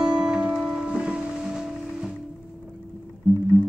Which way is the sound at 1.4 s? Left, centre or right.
Centre.